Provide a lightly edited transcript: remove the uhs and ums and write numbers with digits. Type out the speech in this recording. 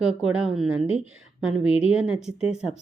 కూడా ఉందండి. మన వీడియో నచ్చితే.